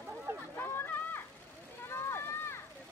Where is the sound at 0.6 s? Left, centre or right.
Left.